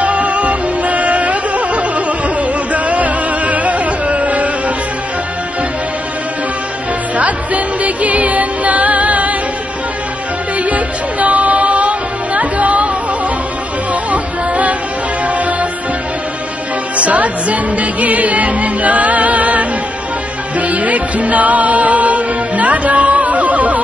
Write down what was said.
نداده است. صد زندگی ننگ به یک نام نداده است. صد زندگی ننگ به یک نام نداده.